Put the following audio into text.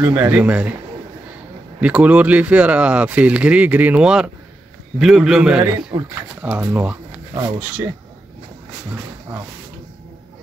Bleu marine. Bleu marine. Les couleurs اللي فيه راه فيه ال gris، gris noir، bleu، bleu marine. والكحل. ال noir. آه شتي.